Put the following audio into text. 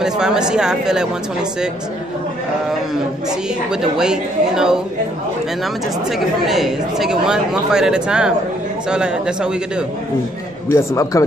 This fight, I'm gonna see how I feel at 126. See with the weight, you know, and I'm gonna just take it from there. Take it one fight at a time. So like that's all we could do. We have some upcoming.